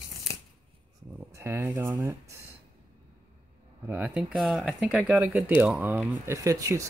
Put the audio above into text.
A little tag on it. But I think I got a good deal. If it shoots